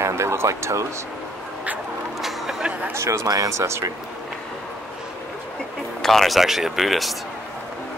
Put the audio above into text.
And they look like toes. It shows my ancestry. Connor's actually a Buddhist.